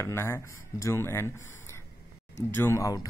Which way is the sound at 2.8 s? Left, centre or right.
Left.